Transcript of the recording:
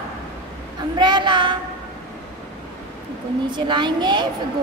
Umbrella. को नीचे लाएंगे, फिर।